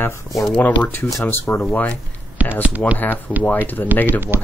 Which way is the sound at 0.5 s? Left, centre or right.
Left.